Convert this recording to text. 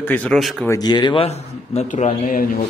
Из рожкового дерева, натуральное, я не могу.